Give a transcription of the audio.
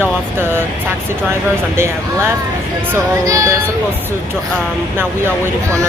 Off the taxi drivers and they have left. So they're supposed to, now we are waiting for another.